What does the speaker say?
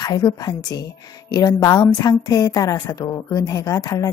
갈급한지 이런 마음 상태에 따라서도 은혜가